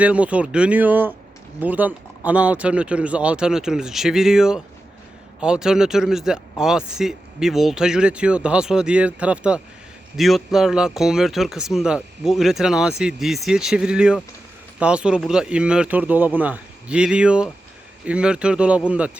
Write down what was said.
Dizel motor dönüyor. Buradan ana alternatörümüzü çeviriyor. Alternatörümüzde AC bir voltaj üretiyor. Daha sonra diğer tarafta diyotlarla konvertör kısmında bu üretilen AC DC'ye çevriliyor. Daha sonra burada invertör dolabına geliyor. İnvertör dolabında